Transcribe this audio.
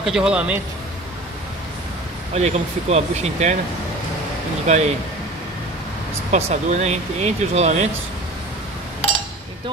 De rolamento. Olha aí como que ficou a bucha interna, onde vai espaçador, né, entre os rolamentos. Então